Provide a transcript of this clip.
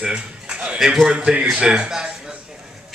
The important thing is to